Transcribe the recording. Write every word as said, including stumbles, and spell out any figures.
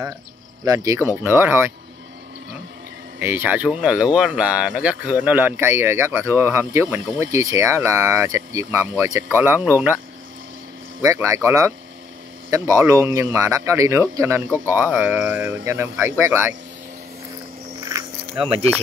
Lên chỉ có một nửa thôi. Thì xả xuống là lúa là nó rất thưa, nó lên cây rồi rất là thưa. Hôm trước mình cũng có chia sẻ là xịt diệt mầm rồi xịt cỏ lớn luôn đó, quét lại cỏ lớn, tính bỏ luôn nhưng mà đất nó đi nước cho nên có cỏ cho nên phải quét lại. Đó mình chia sẻ.